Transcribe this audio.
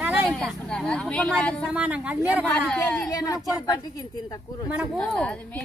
సమానంగా అది మేలు కదా. మనకు.